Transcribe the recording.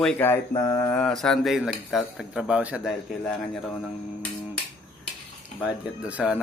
Boy, kahit na Sunday, nagtrabaho siya dahil kailangan niya raw ng budget doon sa anak.